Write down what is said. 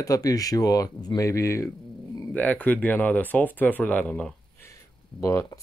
Setup issue, or maybe there could be another software for it, I don't know. But